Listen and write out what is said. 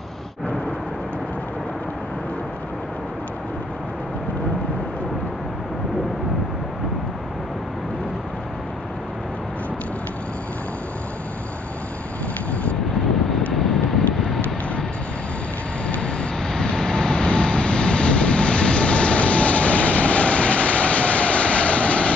(no speech)